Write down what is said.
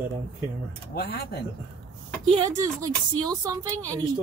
That on camera. What happened? He had to like seal something and he.